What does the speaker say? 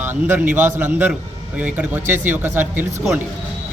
అందరు నివాసులు అందరూ ఇక్కడికి వచ్చేసి ఒకసారి తెలుసుకోండి.